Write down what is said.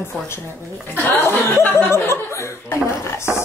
Unfortunately. I know this.